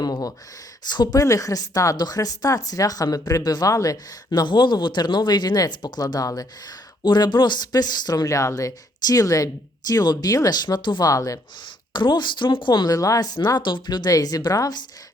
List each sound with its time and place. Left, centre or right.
0.0 s a sound: left
0.9 s speech: left
2.0 s speech: left
4.3 s speech: left
5.7 s speech: left
7.0 s speech: left
11.0 s speech: left
11.9 s speech: left
12.9 s speech: left
13.6 s speech: left